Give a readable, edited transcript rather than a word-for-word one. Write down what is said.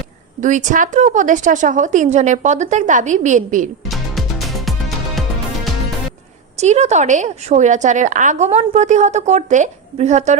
দুই ছাত্র উপদেষ্টা সহ তিনজনের পদত্যাগ দাবি বিএনপির। চিরতরে স্বৈরাচারের আগমন প্রতিহত করতে বৃহত্তর।